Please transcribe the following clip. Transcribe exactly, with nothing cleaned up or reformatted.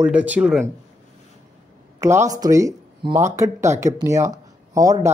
Older children. Class three, marked tachypnea or